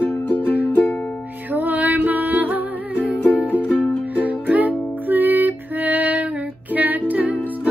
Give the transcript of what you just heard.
You're my prickly pear cactus.